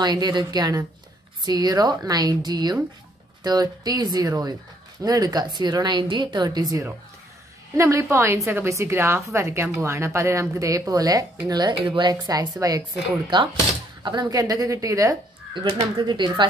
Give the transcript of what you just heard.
Point ഏതൊക്കെയാണ്? 0 90-യും 30 0-യും. ഇങ്ങനെ എടുക്കുക, 0 90 30 0. നമ്മൾ ഈ പോയിന്റ്സ് ഒക്കെ വെച്ച് ഗ്രാഫ് വരയ്ക്കാൻ പോവാണ്. അപ്പൊ അത് നമുക്ക് ഇതേപോലെ നിങ്ങൾ ഇതുപോലെ X axis Y axis കൊടുക്കാം. അപ്പൊ നമുക്ക് എന്തൊക്കെ കിട്ടിയത്? ഇവിടെ നമുക്ക് കിട്ടിയത്?